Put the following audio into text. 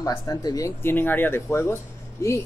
Bastante bien, tienen área de juegos y